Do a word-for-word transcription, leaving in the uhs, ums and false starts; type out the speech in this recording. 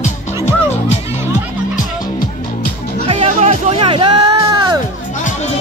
Anh em ơi, xuống nhảy đây.